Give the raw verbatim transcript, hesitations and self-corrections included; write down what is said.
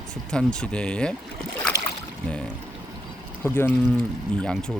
석탄지대에 네, 흑연이 양쪽으로.